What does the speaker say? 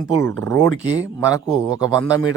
Temple రోడ్కి మనకు ఒక 100 మీటర్.